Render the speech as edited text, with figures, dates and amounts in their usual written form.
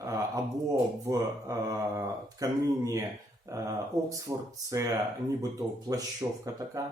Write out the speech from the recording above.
Або в тканині Оксфорд, це нібито плащовка така.